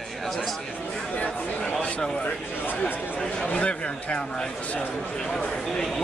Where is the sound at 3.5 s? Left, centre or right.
Left.